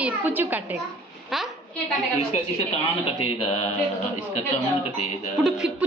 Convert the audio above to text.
पुचू काटेगा। हाँ? इसका कान कटेगा, इसका कान कटेगा।